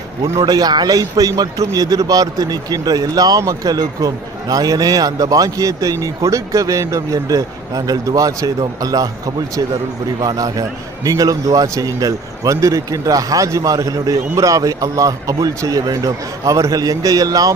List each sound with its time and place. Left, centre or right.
0.3 s a man's voice: right